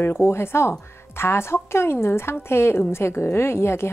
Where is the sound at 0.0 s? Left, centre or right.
Left.